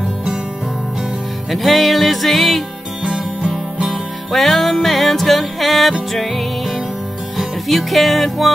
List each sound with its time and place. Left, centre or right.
1.5 s music: centre
3.0 s music: right
3.8 s music: centre